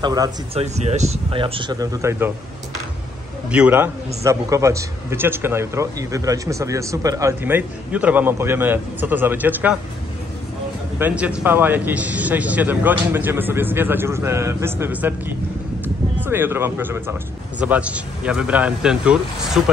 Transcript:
Restauracji coś zjeść, a ja przyszedłem tutaj do biura zabukować wycieczkę na jutro i wybraliśmy sobie Super Ultimate. Jutro Wam opowiemy, co to za wycieczka. Będzie trwała jakieś 6-7 godzin, będziemy sobie zwiedzać różne wyspy, wysepki. W sumie jutro Wam pokażemy całość. Zobaczcie, ja wybrałem ten tour, Super.